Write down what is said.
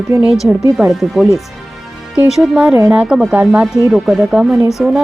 આરોપીઓને ઝડપી પાડતી પોલીસ. કેશોદમાં રહેણાંક મકાનમાંથી રોકડ રકમ અને સોના.